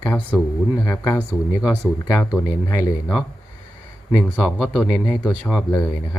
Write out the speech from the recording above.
90 นะครับ 90 นี้ก็ 09 ตัวเน้นให้เลยเนาะ12 ก็ตัวเน้นให้ตัวชอบเลยนะครับ